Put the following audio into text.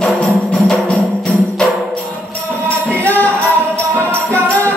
Al-Fatihah, Al-Baqarah.